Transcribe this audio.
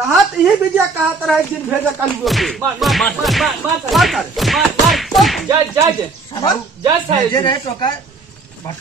कहत यही विद्या कहत रहे एक दिन भेजा कलुआ के। मार, मार, मार, मार, मार, मार, मार, मार, मार, जा, जा, जा। जा सारे। भेजे रहे तोका।